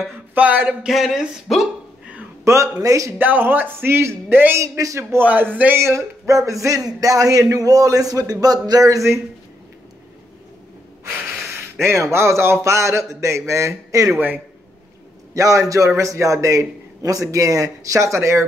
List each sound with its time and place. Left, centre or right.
0.3 s speech: right
0.8 s speech: centre
2.4 s a man's voice: right
3.2 s speech: right
4.7 s a man's voice: right
5.2 s speech: right
5.8 s speech: right
11.8 s a man's voice: right
15.3 s a man's voice: right